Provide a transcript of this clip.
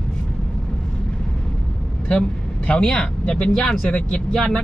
แถวเนี้ยจะเป็นย่านเศรษฐกิจย่านนัก